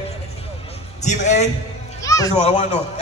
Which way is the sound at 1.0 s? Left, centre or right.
Left.